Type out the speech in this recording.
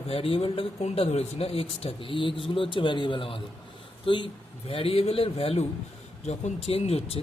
ভ্যারিয়েবলটাকে কোনটা ধরেছি না, এক্সটাকে। এই এক্সগুলো হচ্ছে ভ্যারিয়েবল আমাদের। তো এই ভ্যারিয়েবলের ভ্যালু যখন চেঞ্জ হচ্ছে।